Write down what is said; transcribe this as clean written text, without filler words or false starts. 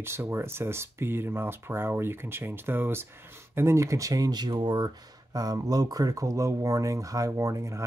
So where it says speed and miles per hour, you can change those. And then you can change your low critical, low warning, high warning, and high.